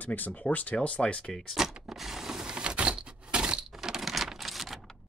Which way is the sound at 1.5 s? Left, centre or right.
Centre.